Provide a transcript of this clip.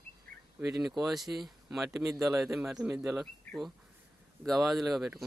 వీటిని కోసి మట్టి మిద్దెలు అయితే మట్టి మిద్దెలకు గవాజులుగా పెట్టుకుంటారు.